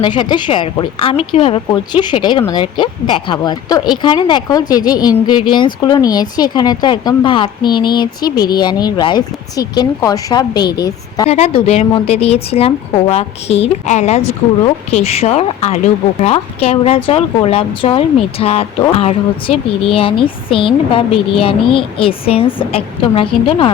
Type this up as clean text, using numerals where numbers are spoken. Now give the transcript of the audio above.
তোমাদের সাথে শেয়ার করি। আমি কিভাবে করছি সেটাই তোমাদেরকে দেখাবো। তো এখানে দেখো যে যে ইনগ্রিডিয়েন্টসগুলো নিয়েছি, এখানে তো একদম ভাত নিয়ে নিয়েছি, বিরিয়ানির রাইস, চিকেন কষা, বেরেস্তা, তাছাড়া দুধের মধ্যে দিয়েছিলাম খোয়া ক্ষীর, এলাচ গুঁড়ো, কেশর, আলু বোখরা, কেওড়া জল, গোলাপ জল, মিঠা আতর, আর হচ্ছে বিরিয়ানি সেন্ট বা বিরিয়ানি এসেন্স। তোমরা কিন্তু।